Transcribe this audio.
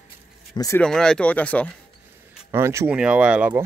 I sit down right out there so and tune it a while ago.